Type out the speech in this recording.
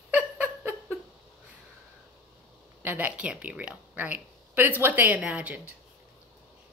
Now that can't be real, right? But it's what they imagined.